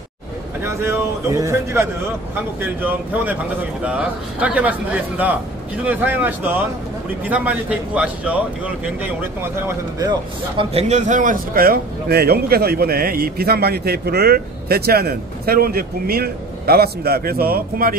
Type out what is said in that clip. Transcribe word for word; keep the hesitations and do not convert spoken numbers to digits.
안녕하세요. 영국 예. 프렌즈가드 한국대리점 태원의 방대성입니다. 짧게 말씀드리겠습니다. 기존에 사용하시던 우리 비산방지 테이프 아시죠? 이걸 굉장히 오랫동안 사용하셨는데요. 한 백 년 사용하셨을까요? 네, 영국에서 이번에 이 비산방지 테이프를 대체하는 새로운 제품이 나왔습니다. 그래서 코마리.